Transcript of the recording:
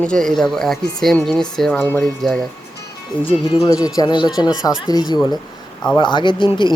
নিচে এই দেখো একই সেম জিনিস, সেম আলমারির জায়গায়। এই যে ভিডিওগুলো হচ্ছে, চ্যানেল হচ্ছে না শাস্ত্রীজি বলে। আবার আগের দিনকে।